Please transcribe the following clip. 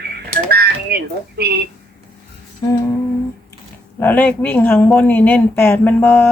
ข้างล่างเน้น64 อืม แล้วเลขวิ่งข้างบนนี่เน้น8แมันบ่